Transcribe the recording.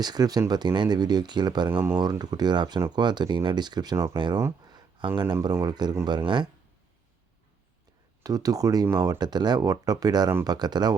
Description பார்த்தீங்கன்னா இந்த video கீழே பாருங்கள், மோர்ன்ட்டு குட்டி ஒரு ஆப்ஷன் இருக்கும். அது பார்த்தீங்கன்னா டிஸ்கிரிப்ஷன் ஓப்பன் ஆயிரும். அங்கே நம்பர் உங்களுக்கு இருக்கும் பாருங்கள். தூத்துக்குடி மாவட்டத்தில் ஒட்டப்பிடாரம் பக்கத்தில்.